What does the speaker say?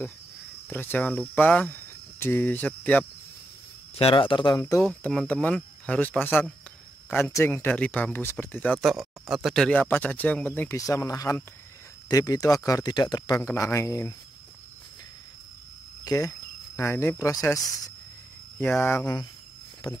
Terus jangan lupa di setiap jarak tertentu teman-teman harus pasang kancing dari bambu seperti itu atau dari apa saja, yang penting bisa menahan drip itu agar tidak terbang kena angin. Oke, nah ini proses yang penting.